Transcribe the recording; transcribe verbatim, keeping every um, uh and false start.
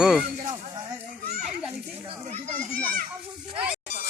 ও।